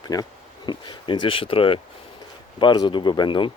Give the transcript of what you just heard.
pnia. Więc jeszcze trochę, bardzo długo będą.